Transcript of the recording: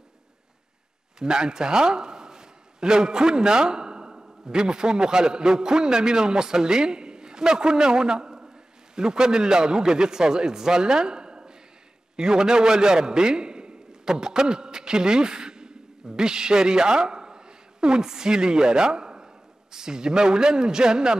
معناتها لو كنا بمفهوم مخالفة، لو كنا من المصلين ما كنا هنا. Lukan nella d wigad yettẓallan, yuɣen awal i Rebbi, ṭebbqen tteklif biccariɛa, ur nettili ara seg imawlan n ǧahennama.